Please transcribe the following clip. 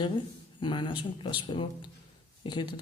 যাবে -1 +5। এক্ষেত্রে।